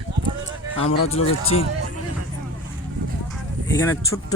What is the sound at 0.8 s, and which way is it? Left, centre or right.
Speech, centre.